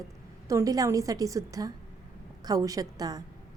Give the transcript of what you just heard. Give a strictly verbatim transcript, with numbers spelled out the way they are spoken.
तोंडी लावणीसाठी सुद्धा खाऊ शकता.